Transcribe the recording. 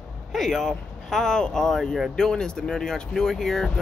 Hey y'all, how are you doing? It's the Nerdy Entrepreneur here.